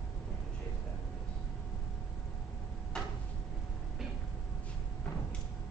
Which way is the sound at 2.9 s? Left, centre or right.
Centre.